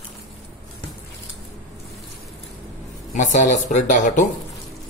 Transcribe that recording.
Masala spread ஆகட்டும்.